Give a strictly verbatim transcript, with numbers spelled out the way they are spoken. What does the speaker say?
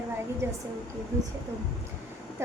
વાગી જશે એવું કીધું છે. તો.